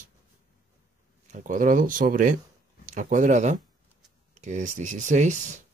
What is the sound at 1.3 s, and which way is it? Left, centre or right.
Speech, right.